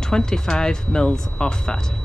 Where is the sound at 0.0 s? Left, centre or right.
Centre.